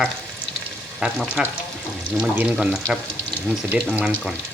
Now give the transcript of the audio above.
ตักมาพักหื้อมันเย็นก่อนนะครับ หื้อมันสะเด็ดน้ำมันก่อน